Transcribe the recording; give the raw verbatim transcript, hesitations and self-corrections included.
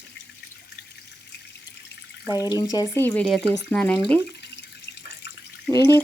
ధైర్యం చేసి ఈ వీడియో తీస్తున్నానండి. వీడియో.